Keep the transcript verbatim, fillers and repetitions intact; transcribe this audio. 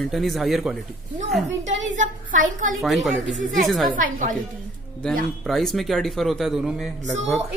Winton is higher quality. No, Winton is a fine quality. Fine quality. This is, this is higher fine quality. Then price में क्या differ होता है दोनों में लगभग?